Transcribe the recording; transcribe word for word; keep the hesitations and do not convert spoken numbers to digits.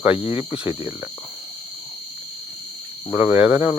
കയ്യിരിപ്പ് ശരിയല്ല. ഇവിടെ വേദന.